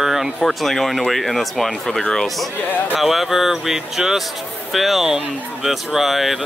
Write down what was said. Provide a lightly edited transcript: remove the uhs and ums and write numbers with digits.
We're unfortunately going to wait in this one for the girls. However, we just filmed this ride.